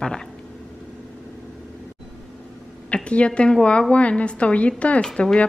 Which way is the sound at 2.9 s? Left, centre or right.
Centre.